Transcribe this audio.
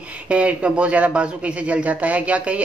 बहुत ज़्यादा बाजू कहीं से जल जाता है या कहीं।